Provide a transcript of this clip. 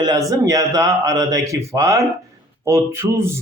Lazım ya da aradaki fark 30.